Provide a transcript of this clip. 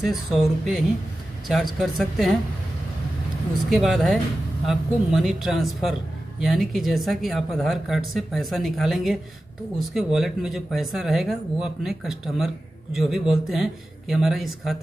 से 100 रुपये ही चार्ज कर सकते हैं। उसके बाद है आपको मनी ट्रांसफ़र, यानी कि जैसा कि आप आधार कार्ड से पैसा निकालेंगे तो उसके वॉलेट में जो पैसा रहेगा वो अपने कस्टमर जो भी बोलते हैं कि हमारा इस खाते।